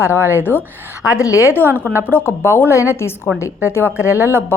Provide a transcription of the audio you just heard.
పర్వాలేదు. అది లేదు అనుకున్నప్పుడు ఒక బౌల్ అయినా తీసుకోండి. ప్రతి ఒక్కరి ఇళ్ళల్లో.